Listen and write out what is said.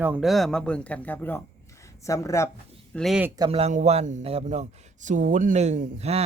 น้องเด้อมาเบิ่งกันครับพี่น้อง สำหรับเลขกำลังวันนะครับพี่น้อง015